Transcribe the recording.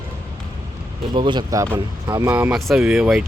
हे बघू शकता आपण, हा मागचा व्ह्यू आहे व्हाईट.